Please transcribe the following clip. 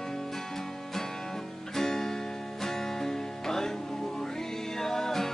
Mai muria.